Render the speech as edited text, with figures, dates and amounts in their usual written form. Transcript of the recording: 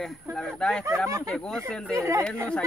La verdad esperamos que gocen de vernos.